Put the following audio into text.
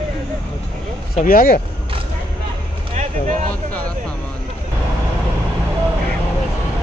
सभी आ गया? बहुत सारा सामान।